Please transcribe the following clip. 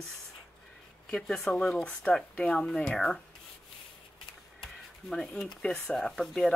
Get this a little stuck down there. I'm going to ink this up a bit.